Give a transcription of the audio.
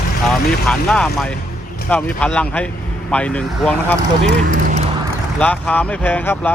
มีผานหน้าใหม่ มีผานหลังให้ใหม่หนึ่งพวงนะครับ ตัวนี้ ราคาไม่แพงครับ